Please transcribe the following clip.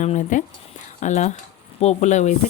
అయితే అలా పోపులో వేసి.